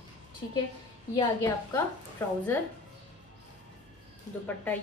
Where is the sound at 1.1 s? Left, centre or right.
Centre.